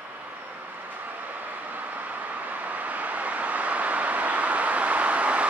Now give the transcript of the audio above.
(no speech)